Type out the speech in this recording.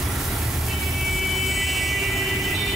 (no speech)